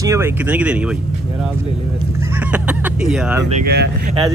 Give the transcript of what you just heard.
ये भाई कितने की देनी है भाई? यार आप ले लें वैसे। यार देखे।